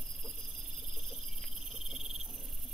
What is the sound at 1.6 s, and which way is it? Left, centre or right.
Cricket, centre.